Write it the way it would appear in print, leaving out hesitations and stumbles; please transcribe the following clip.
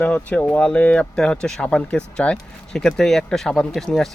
হচ্ছে ওয়ালে আপনার হচ্ছে সাবান কেস চায়, সেক্ষেত্রে একটা সাবান কেস নিয়ে আসছে।